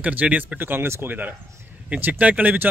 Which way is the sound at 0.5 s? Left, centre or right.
Right.